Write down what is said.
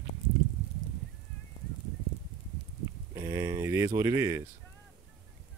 And it is what it is.